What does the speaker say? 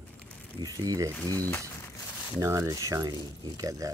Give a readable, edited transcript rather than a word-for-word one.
You see that he's not as shiny. He's got that.